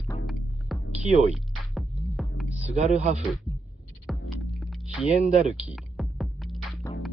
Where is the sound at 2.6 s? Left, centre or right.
Right.